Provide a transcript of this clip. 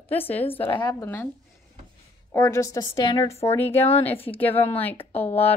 This is that I have them in. Or just a standard 40 gallon if you give them like a lot